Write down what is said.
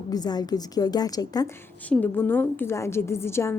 Güzel gözüküyor gerçekten. Şimdi bunu güzelce dizeceğim.